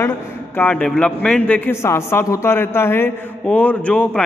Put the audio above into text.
का डेवलपमेंट देखिए साथ साथ होता रहता है और जो।